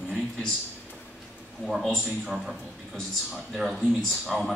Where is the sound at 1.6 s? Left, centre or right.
Centre.